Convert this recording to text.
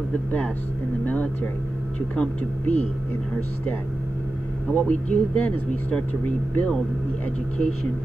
The best in the military to come to be in her stead. And what we do then is we start to rebuild the education.